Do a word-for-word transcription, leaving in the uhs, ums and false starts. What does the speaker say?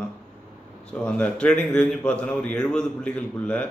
So அந்த trading range பார்த்தோன்னா ஒரு எழுபது புள்ளிகளுக்குள்ளே.